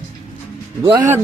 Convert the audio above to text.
Dua.